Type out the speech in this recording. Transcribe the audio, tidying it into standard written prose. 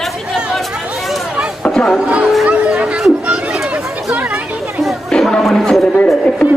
আচ্ছা, সোনামণি ছেলেমেয়েরা একটু।